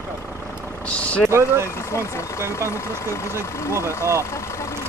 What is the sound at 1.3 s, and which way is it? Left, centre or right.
Speech, right.